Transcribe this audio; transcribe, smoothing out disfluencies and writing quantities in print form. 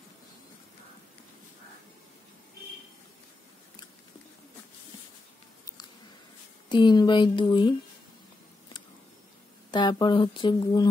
3/2, তারপর হচ্ছে গুণ।